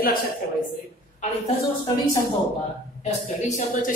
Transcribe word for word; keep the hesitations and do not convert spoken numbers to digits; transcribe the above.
लक्षात ठेवायचंय. आणि इथं जो स्टडी शब्द होता, या स्टडी शब्दाच्या.